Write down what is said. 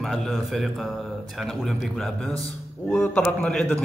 مع الفريق تاعنا اولمبيك بالعباس، وطرقنا لعدة.